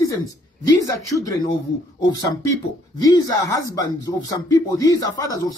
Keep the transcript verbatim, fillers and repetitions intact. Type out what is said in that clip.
These are children of, of some people. These are husbands of some people. These are fathers of